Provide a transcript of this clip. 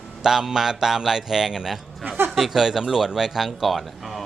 ตามมาตามลายแทงอะนะ ที่เคยสำรวจไว้ครั้งก่อนอะ